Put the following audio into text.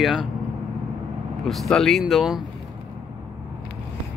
Pues está lindo.